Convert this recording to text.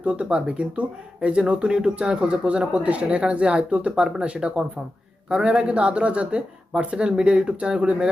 তুলতে পারবে, কিন্তু এই যে নতুন ইউটিউব চ্যানেল খুলছে প্রযোজনা প্রতিষ্ঠান, এখানে যে হাইপ তুলতে পারবে না সেটা কনফার্ম। কারণ এরা কিন্তু আদরা যাতে versatile media YouTube channel খুলে মেগা।